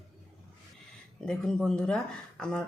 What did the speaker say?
দেখুন বন্ধুরা, আমার।